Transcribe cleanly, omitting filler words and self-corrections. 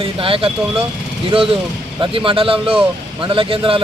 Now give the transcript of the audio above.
నాయకత్వంలో ఈరోజు ప్రతి మండలంలో మండల కేంద్రాలు.